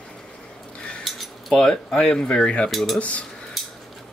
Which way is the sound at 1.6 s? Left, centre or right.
Centre.